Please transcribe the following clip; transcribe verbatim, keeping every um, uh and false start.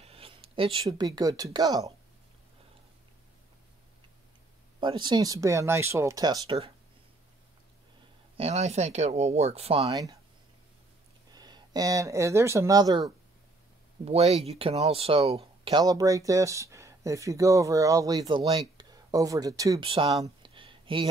It should be good to go. But it seems to be a nice little tester, and I think it will work fine. And, uh, there's another way you can also calibrate this. If you go over, I'll leave the link over to Tube Sound. He